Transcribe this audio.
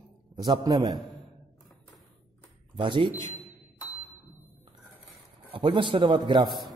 Zapneme vařič a pojďme sledovat graf.